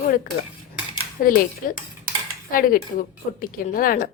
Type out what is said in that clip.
കൊടുക്കുക. അതിലേക്ക് കടുകിട്ട് പൊട്ടിക്കേണ്ടതാണ്.